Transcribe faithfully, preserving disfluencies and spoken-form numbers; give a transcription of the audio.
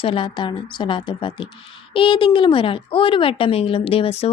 സ്വലാത്താണ് സ്വലാത്തുൽ ഫാത്തിഹ്. ഏതെങ്കിലും ഒരാൾ ഒരു വട്ടമെങ്കിലും ദിവസവും.